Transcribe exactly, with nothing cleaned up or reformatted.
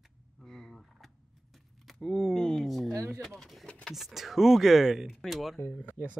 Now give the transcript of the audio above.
Uh, Ooh. He's too good. Any water? Yes.